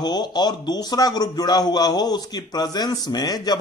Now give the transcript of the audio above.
हो और दूसरा ग्रुप जुड़ा हुआ हो, उसकी प्रेजेंस में जब